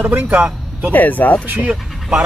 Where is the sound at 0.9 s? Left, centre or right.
Left.